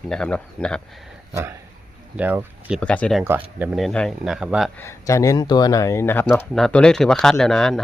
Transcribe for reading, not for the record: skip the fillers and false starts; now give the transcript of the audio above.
นะครับเนาะนะครับ เดี๋ยวขีดปากกาสีแดงก่อนเดี๋ยวมาเน้นให้นะครับว่าจะเน้นตัวไหนนะครับเนาะนะตัวเลขถือว่าคัดแล้วนะ